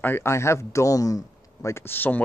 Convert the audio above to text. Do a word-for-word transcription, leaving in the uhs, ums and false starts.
I, I have done like somewhat.